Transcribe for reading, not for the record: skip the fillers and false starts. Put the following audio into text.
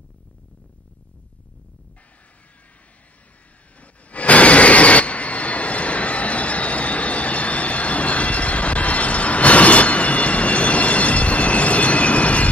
(no speech)